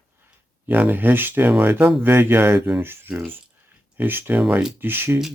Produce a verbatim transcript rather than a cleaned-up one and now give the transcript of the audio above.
Yani H D M I'dan V G A'ya dönüştürüyoruz. H D M I dişi.